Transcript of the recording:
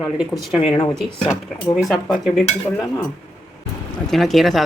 Already குடிச்சிட்டேன், வேணும்னா ஊற்றி சாப்பிட்றேன். இப்போ போய் சாப்பிட்டு பார்த்து எப்படி இருக்குன்னு சொல்லலாமா? பார்த்தீங்கன்னா கீரை சாதம்.